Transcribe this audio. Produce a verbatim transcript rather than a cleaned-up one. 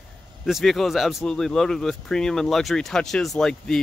This vehicle is absolutely loaded with premium and luxury touches like the